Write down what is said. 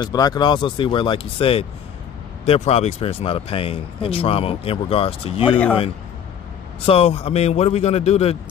But I could also see where, like you said, they're probably experiencing a lot of pain and trauma in regards to you. And so, I mean, what are we going to do to